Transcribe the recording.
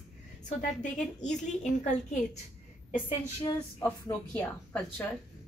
so that they can easily inculcate essentials of Nokia culture.